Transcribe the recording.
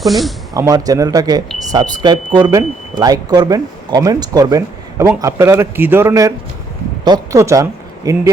এখনই আমার চ্যানেলটাকে সাবস্ক্রাইব করবেন, লাইক করবেন, কমেন্টস করবেন এবং আপনারা কী ধরনের তথ্য চান ইন্ডিয়া।